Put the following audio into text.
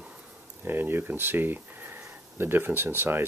And you can see the difference in size.